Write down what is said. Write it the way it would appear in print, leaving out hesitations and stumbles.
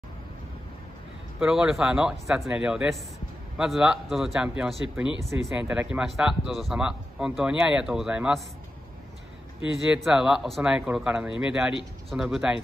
プロゴルファーの久常涼です。まずは ZOZO チャンピオンシップに推薦いただきました ZOZO 様、本当にありがとうございます。PGA ツアーは幼い頃からの夢であり、その舞台に